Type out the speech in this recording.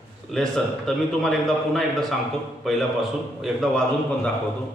Lesson. तर मी तुम्हाला एकदा पुन्हा एकदा सांगतो, पहिल्यापासून एकदा वाजून पण दाखवतो.